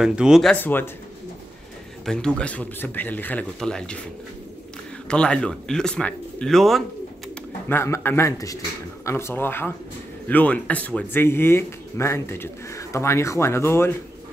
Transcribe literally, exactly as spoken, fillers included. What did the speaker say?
بندوق أسود، بندوق أسود بسبح للي خلقه. طلع الجفن، طلع اللون، اللي اسمع اللون ما ما, ما أنتجت هيك أنا أنا بصراحة لون أسود زي هيك ما أنتجت. طبعا يا اخوان هذول.